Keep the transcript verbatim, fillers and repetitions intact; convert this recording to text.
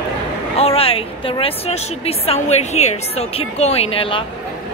All right, the restaurant should be somewhere here, so keep going, Ella.